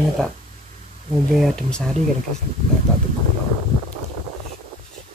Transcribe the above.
Tak ngombe adem sari kan guys, tak tuku.